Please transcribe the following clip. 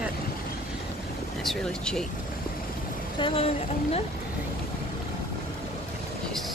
It's really cheap. Say hello, Eleanor. She's